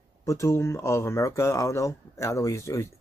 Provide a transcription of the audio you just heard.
Butum of America. I don't know.